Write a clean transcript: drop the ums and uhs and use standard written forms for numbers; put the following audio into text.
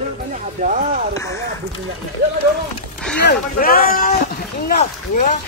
Rupanya ada, rupanya habis minyaknya. Ya, dorong. Iya. Enggak.